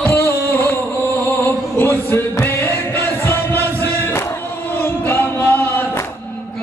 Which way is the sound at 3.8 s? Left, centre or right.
Left.